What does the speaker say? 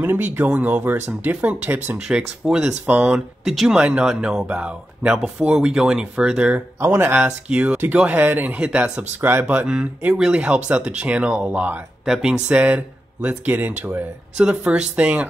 I'm going to be going over some different tips and tricks for this phone that you might not know about. Now, before we go any further, I want to ask you to go ahead and hit that subscribe button. It really helps out the channel a lot. That being said, let's get into it. So the first thing